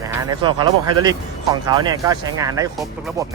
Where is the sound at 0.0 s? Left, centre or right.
Centre.